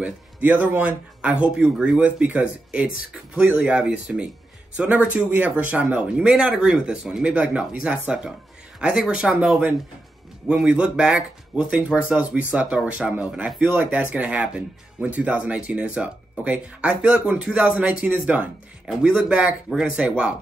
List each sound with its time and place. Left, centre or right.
0.0 s speech: right
2.0 s speech: right
5.9 s speech: centre